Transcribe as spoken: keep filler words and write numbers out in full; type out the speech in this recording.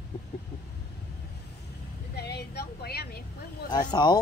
Đây, đây giống của em ấy, mới mua À, sáu.